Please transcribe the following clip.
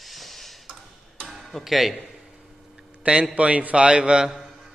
Ok, 10.5.